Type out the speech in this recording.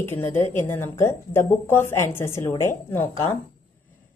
എന്ന് നമുക്ക് the book of ആൻസേഴ്സിലൂടെ നോക്കാം.